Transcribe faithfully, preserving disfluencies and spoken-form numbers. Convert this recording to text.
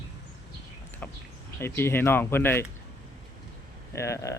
ครับให้พี่ให้น้องเพิ่นได้ เอ่อ